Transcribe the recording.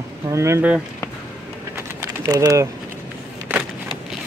Remember that.